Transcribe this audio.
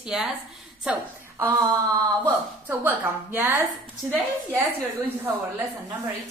Yes. So, welcome. Yes. Today, yes, you are going to have our lesson number 8.